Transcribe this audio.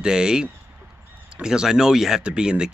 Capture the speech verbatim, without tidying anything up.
Day, because I know you have to be in the